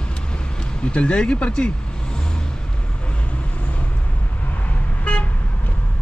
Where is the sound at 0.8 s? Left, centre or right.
Left.